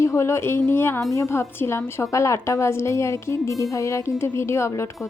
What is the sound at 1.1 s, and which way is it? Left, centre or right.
A woman's voice, left.